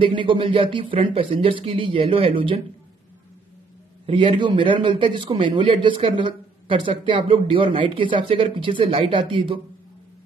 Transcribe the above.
देखने को मिल जाती है। फ्रंट पैसेंजर्स के लिए yellow halogen. Rear view mirror मिलता है जिसको मैनुअली एडजस्ट कर सकते हैं आप लोग डे और नाइट के हिसाब से, अगर पीछे से लाइट आती है तो।